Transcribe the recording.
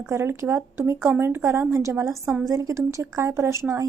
करेल किंवा तुम्ही कमेंट करा, म्हणजे मला समजेल की तुमचे काय प्रश्न आहे.